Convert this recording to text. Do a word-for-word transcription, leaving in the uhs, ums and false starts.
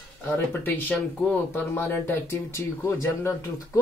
Repetition को, permanent activity को, general truth को।